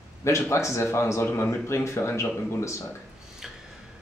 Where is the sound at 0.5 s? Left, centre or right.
Left.